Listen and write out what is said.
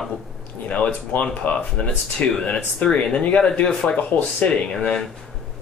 You know, it's one puff, and then it's two, and then it's three, and then you got to do it for like a whole sitting, and then.